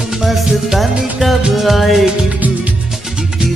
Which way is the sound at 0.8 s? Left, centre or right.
Centre.